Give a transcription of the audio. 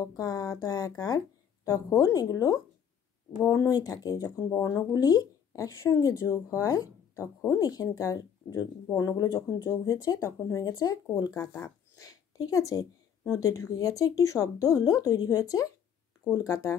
কা, তয়াকার, তখন এগুলো বর্ণই থাকে। যখন বর্ণগুলি একসঙ্গে যোগ হয় তখন এখানকার বর্ণগুলো যখন যোগ হয়েছে তখন হয়ে গেছে কলকাতা। ঠিক আছে, মধ্যে ঢুকে গেছে একটি শব্দ হলো, তৈরি হয়েছে কলকাতা।